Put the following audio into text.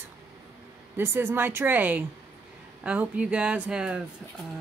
This is my tray. I hope you guys have